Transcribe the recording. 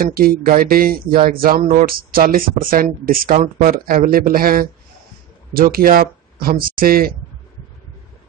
की गाइडें या exam notes 40% discount पर अवेलेबल हैं, जो कि आप हमसे।